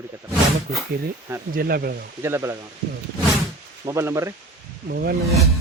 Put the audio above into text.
ತಾಲೂಕು ಹುಕ್ಕೇರಿ, ಜಿಲ್ಲಾ ಬೆಳಗಾವಿ. ಜಿಲ್ಲಾ Belagavi. Mobile number ರೀ? Mobile number.